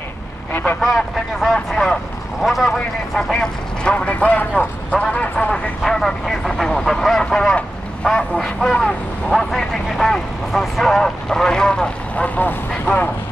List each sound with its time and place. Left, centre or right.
0.5 s vehicle: left
0.7 s speech: centre
3.2 s speech: centre
5.9 s speech: centre
12.4 s speech: left